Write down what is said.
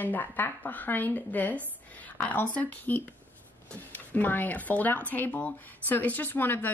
And that back behind this, I also keep my fold out table. So it's just one of those.